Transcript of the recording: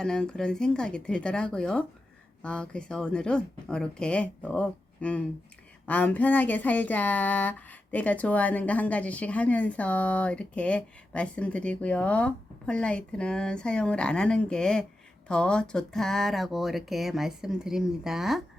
그런 생각이 들더라고요. 그래서 오늘은 이렇게 또 마음 편하게 살자. 내가 좋아하는 거 한 가지씩 하면서 이렇게 말씀드리고요. 펄라이트는 사용을 안 하는 게 더 좋다라고 이렇게 말씀드립니다.